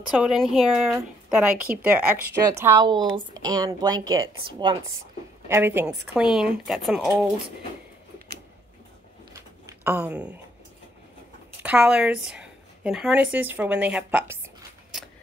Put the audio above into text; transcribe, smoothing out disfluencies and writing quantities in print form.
Tote in here that I keep their extra towels and blankets once everything's clean. Got some old collars and harnesses for when they have pups.